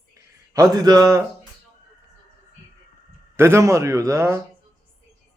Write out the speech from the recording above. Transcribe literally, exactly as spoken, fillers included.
Hadi da. Dedem arıyor da.